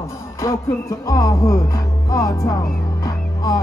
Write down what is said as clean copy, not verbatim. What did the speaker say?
Welcome to our hood, our town, our